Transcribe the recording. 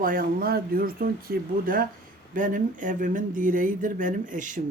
Bayanlar diyorsun ki bu da benim evimin direğidir, benim eşim.